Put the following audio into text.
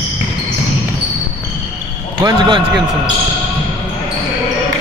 Goinji, goinji, kinsin.